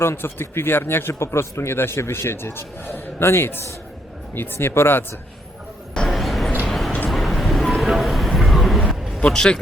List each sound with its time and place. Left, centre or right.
0.0 s speech: left
6.1 s a sound: centre
9.2 s a man's voice: centre